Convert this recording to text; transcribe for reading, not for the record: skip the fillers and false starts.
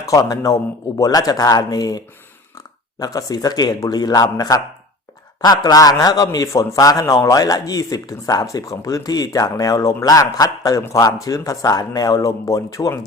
ครพนม อุบลราชธานี แล้วก็ศรีสะเกษบุรีรัมย์นะครับ ภาคกลางนะก็มีฝนฟ้าคะนองร้อยละ 20-30 ของพื้นที่จากแนวลมล่างพัดเติมความชื้นผสานแนวลมบนช่วง